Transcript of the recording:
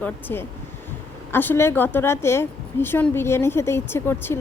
করছে। আসলে গত রাতে ভীষণ বিরিয়ানি খেতে ইচ্ছে করছিল।